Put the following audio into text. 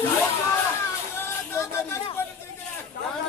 தாத்தா தண்ணி போட்டு.